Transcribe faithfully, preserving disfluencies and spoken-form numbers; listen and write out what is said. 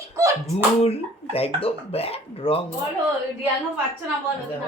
ভুল, একদম ব্যাড রং। বলো, রিয়াঙ্গো পাচ্ছ না, বলো।